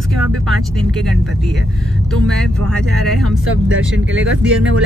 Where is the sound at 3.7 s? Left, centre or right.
Right.